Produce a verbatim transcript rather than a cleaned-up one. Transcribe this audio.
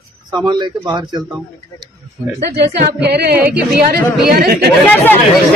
सामान लेके बाहर चलता हूँ। सर, जैसे आप कह रहे हैं कि B R S B R S.